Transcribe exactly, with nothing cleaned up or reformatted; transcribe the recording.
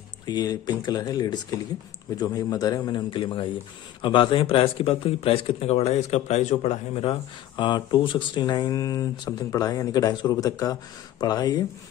तो ये pink colour है लेडीज़ के लिए, जो मेरी मदर है मैंने उनके लिए मंगाई है। अब आते हैं प्राइस की बात, तो प्राइस कितने का पड़ा है। इसका प्राइस जो पड़ा है मेरा to sixty nine something पड़ा है, यानी कि ढाई सौ रुपये तक का पड़ा है ये।